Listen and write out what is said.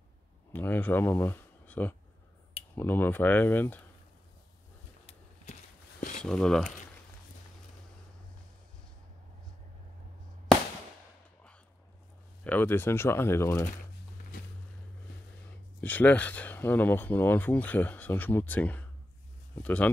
Naja, schauen wir mal. So, machen wir nochmal ein Feuerevent. So, da. Ja, aber die sind schon auch nicht ohne. Nicht schlecht. Ja, dann machen wir noch einen Funke, so einen schmutzigen. Interessant.